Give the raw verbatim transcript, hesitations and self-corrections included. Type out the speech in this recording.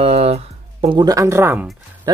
Penggunaan RAM. Dan